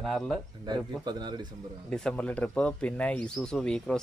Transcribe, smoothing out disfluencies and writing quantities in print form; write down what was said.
2016 ഡിസംബറിലെ trip. പിന്നെ Isuzu V cross.